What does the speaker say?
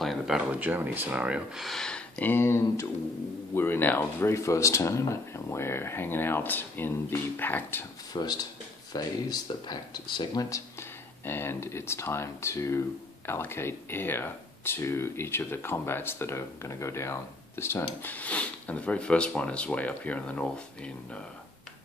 Playing the Battle of Germany scenario, and we're in our very first turn, and we're hanging out in the Pact first phase, the Pact segment, and it's time to allocate air to each of the combats that are going to go down this turn. And the very first one is way up here in the north in